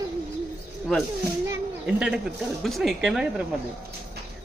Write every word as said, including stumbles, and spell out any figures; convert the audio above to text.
बोल, इंटरटेक कर, कुछ नहीं, कैमरा की तरफ मत देख।